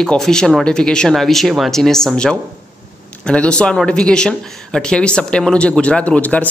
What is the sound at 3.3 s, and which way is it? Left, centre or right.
Speech, centre.